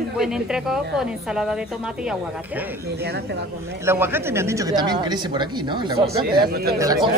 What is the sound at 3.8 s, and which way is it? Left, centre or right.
Speech, centre.